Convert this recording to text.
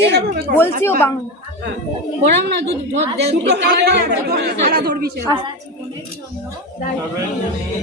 বলছি ও বাংলা। বরং না দুধ। সারা ধরবি।